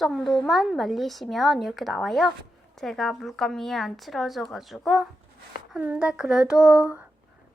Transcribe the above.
정도만 말리시면 이렇게 나와요. 제가 물감이 안 칠해져가지고 하는데 그래도.